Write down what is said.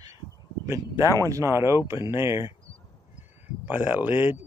But that one's not open there by that lid.